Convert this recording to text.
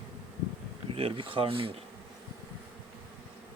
Güzel bir karniyol.